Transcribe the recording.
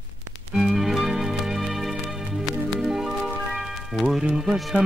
ഒരു.